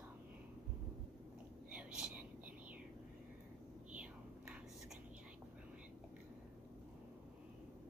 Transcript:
Lotion in here. Ew, now this is gonna be like ruined.